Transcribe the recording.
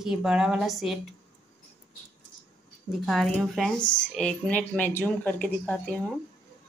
ये बड़ा वाला सेट दिखा रही हूँ फ्रेंड्स, एक मिनट मैं जूम करके दिखाती हूँ।